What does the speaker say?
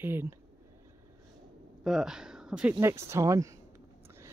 In. But I think next time.